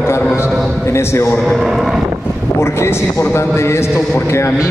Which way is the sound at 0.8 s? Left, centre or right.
Left.